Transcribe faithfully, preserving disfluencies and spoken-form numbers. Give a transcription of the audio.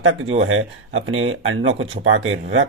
तक जो है अपने अंडों को छुपा के रख।